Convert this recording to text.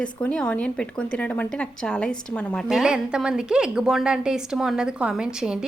చేసుకొని ఆనియన్ పెట్టుకొని తినడం అంటే నాకు చాలా ఇష్టం అనమాట. మీలో ఎంతమందికి ఎగ్ బోండా అంటే ఇష్టమో అన్నది కామెంట్ చేయండి.